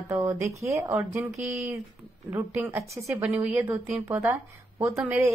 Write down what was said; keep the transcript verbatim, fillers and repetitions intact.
तो देखिए, और जिनकी रूटिंग अच्छे से बनी हुई है दो तीन पौधा, वो तो मेरे।